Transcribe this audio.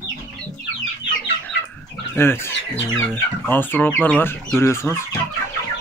Evet, astroloplar var görüyorsunuz.